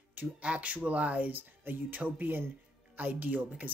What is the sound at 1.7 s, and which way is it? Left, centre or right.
Speech, right.